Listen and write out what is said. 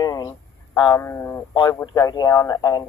June, I would go down and